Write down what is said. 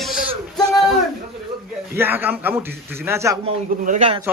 Jangan. Iya, kamu di sini aja, aku mau ngikut mereka.